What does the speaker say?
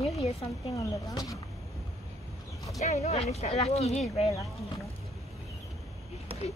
You hear something on the ground? Yeah, I know. Lucky, this is very lucky. You know?